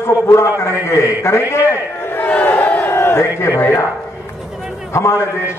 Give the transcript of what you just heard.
को पूरा करेंगे, करेंगे। देखिए भैया, हमारे देश।